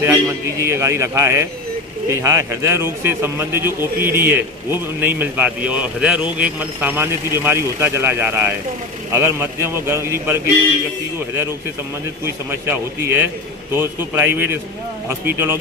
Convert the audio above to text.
आज मंत्री जी ये गाड़ी रखा है कि यहाँ हृदय रोग से संबंधित जो OPD है वो नहीं मिल पाती है और हृदय रोग एक मतलब सामान्य सी बीमारी होता चला जा रहा है। अगर मध्यम और गरीब वर्ग के किसी व्यक्ति को हृदय रोग से संबंधित कोई समस्या होती है तो उसको प्राइवेट हॉस्पिटलों।